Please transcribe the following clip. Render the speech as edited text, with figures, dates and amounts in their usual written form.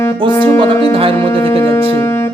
অশ্রু কথাটি ধায়ের মধ্যে থেকে যাচ্ছে।